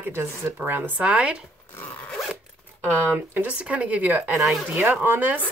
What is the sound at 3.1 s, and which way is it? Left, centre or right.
Speech, right.